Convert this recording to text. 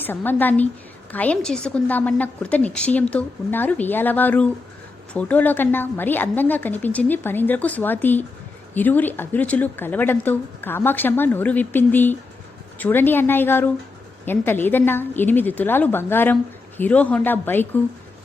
సంబంధాన్ని ఖాయం చేసుకుందామన్న కృత నిశ్చయంతో ఉన్నారు వియ్యాలవారు. ఫోటోలో కన్నా మరీ అందంగా కనిపించింది ఫణీంద్రకు స్వాతి. ఇరువురి అభిరుచులు కలవడంతో కామాక్షమ్మ నోరు విప్పింది. చూడండి అన్నయ్య గారు, ఎంత లేదన్నా 8 తులాలు బంగారం, hero Honda bike.